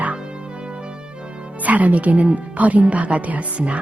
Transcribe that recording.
사람에게는 버린 바가 되었으나.